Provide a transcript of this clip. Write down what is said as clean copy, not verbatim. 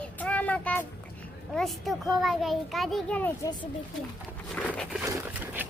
આમાં કાંઈક વસ્તુ ખોવાઈ ગઈ, કાઢી ગયો ને જેસીબી.